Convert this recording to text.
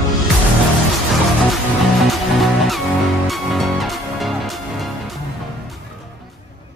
(no speech)